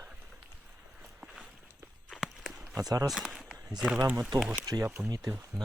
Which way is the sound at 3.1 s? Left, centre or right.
Centre.